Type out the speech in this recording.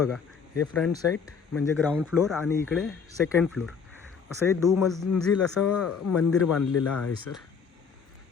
बघा, हे front side म्हणजे ग्राउंड फ्लोअर आणि इकडे सेकंड फ्लोअर, असं हे दुमंजिल असं मंदिर बांधलेलं आहे सर.